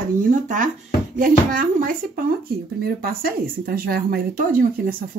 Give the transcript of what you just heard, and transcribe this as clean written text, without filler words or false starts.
Farina, tá? E a gente vai arrumar esse pão aqui. O primeiro passo é esse. Então, a gente vai arrumar ele todinho aqui nessa